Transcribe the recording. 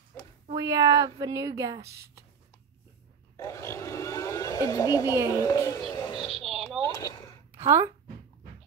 We have a new guest. It's BB-8. Channel. Huh?